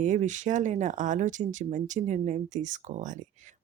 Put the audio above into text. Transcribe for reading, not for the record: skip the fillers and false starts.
ఏ విషయాలైనా ఆలోచించి మంచి నిర్ణయం తీసుకోవాలి.